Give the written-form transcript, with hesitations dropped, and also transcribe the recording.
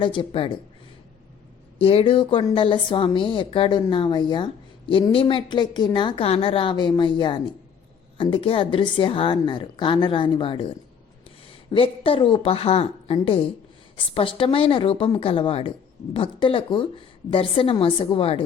చెప్పాడు. ఏడు కొండల స్వామి ఎక్కడున్నావయ్యా, ఎన్ని మెట్లెక్కినా కానరావేమయ్యా అని. అందుకే అదృశ్య అన్నారు, కానరానివాడు అని. వ్యక్తరూప అంటే స్పష్టమైన రూపము కలవాడు, భక్తులకు దర్శనమొసగువాడు.